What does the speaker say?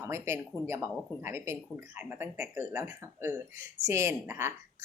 ไม่เป็นคุณอย่าบอกว่าคุณขายไม่เป็นคุณขายมาตั้งแต่เกิดแล้วนะเออเช่นนะคะ